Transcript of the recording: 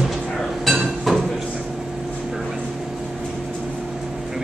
Just like bourbon.